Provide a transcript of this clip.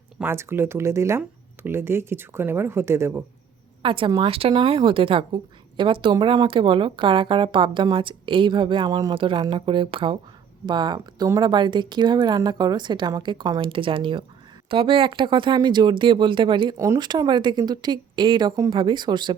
মাছগুলো তুলে দিলাম, তুলে দিয়ে কিছুক্ষণ এবার হতে দেবো। আচ্ছা, মাছটা না হয় হতে থাকুক, এবার তোমরা আমাকে বলো কারা কারা পাবদা মাছ এইভাবে আমার মতো রান্না করে খাও, বা তোমরা বাড়িতে কীভাবে রান্না করো সেটা আমাকে কমেন্টে জানিও। তবে একটা কথা আমি জোর দিয়ে বলতে পারি, অনুষ্ঠান বাড়িতে কিন্তু ঠিক এই রকমভাবেই সর্ষে।